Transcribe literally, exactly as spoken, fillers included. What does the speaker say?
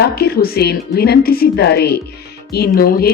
ಜಾಕೀರ್ ಹುಸೇನ್ ವಿನಂತಿಸಿದ್ದಾರೆ. ಇನ್ನು.